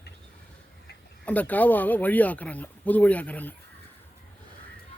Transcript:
அந்த காவாவை வழியாக்குறாங்க, புது வழியாக்குறாங்க.